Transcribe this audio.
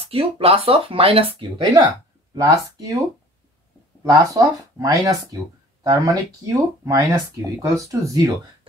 Q plus of minus Q, তাই না? Plus Q plus of minus Q, তার মানে Q minus Q equals to 0।